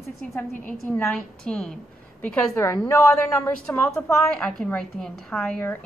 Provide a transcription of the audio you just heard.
16, 17, 18, 19. Because there are no other numbers to multiply, I can write the entire